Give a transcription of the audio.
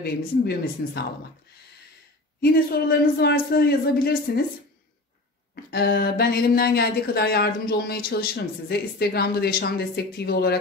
Bebeğimizin büyümesini sağlamak. Yine sorularınız varsa yazabilirsiniz. Ben elimden geldiği kadar yardımcı olmaya çalışırım size. Instagram'da da Yaşam Destek TV olarak.